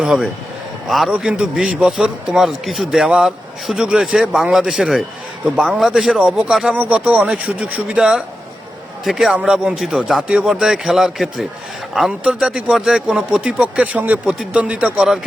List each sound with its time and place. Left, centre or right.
0.0 s a man's voice: centre